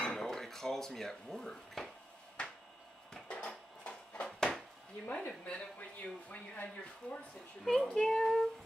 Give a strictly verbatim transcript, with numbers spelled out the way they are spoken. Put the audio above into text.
You know, it calls me at work. You might have met him when you when you had your course in Chicago. Thank you.